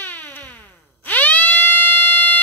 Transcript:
(no speech)